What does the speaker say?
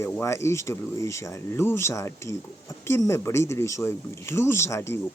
YHWH ဟာလူဇာတိကိုအပြစ်မဲ့ပဋိသန္ဓေစွဲပြီးလူဇာတိကို။